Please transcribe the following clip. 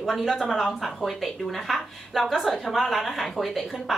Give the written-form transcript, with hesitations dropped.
วันนี้เราจะมาลองสั่งโคโยเตะดูนะคะ เราก็ search คำว่าร้านอาหารโคโยเตะขึ้นไป